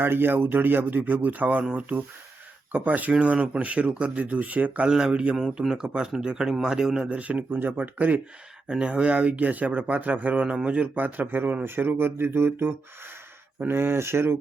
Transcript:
ડાળિયા ઉધડિયા બધું ભેગું થવાનું હતું. કપાસ વીણવાનું પણ શરૂ કરી દીધું છે. કાલના વિડીયોમાં હું તમને કપાસનું દેખાડી. મહાદેવના દર્શન પૂજાપાઠ કરી અને હવે આવી ગયા છે આપણે પાથરા ફેરવાના મજૂર. પાથરા ફેરવાનું શરૂ કરી દીધું હતું અને શરૂ.